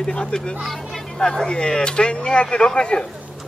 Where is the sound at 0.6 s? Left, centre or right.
Centre.